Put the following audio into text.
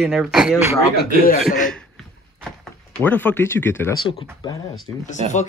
And everything else, I'll be good. I said, Where the fuck did you get that? That's so badass, dude. It's a fucking.